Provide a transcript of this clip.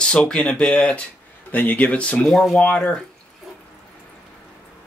Soak in a bit, then you give it some more water.